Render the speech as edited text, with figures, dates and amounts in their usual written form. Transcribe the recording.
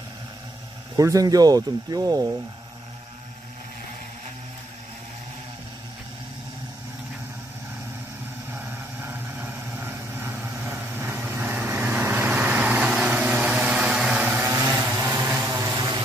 골 생겨. 좀 뛰어.